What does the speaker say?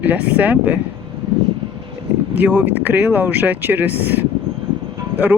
Для себе його відкрила вже через.